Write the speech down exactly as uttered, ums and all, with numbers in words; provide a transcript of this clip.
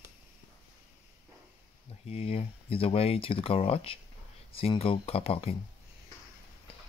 Here is the way to the garage, single car parking.